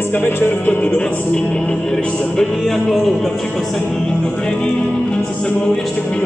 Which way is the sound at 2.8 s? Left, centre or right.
Centre.